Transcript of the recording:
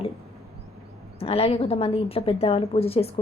అలాగే కొంతమంది ఇంట్లో పెద్దవాళ్ళు పూజ చేసుకుంటారు.